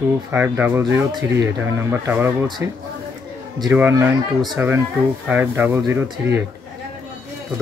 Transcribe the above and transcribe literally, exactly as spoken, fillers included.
Two five double zero three eight. আমি নাম্বারটা আবারও বলছি, zero one nine two seven two five double zero three eight. তো।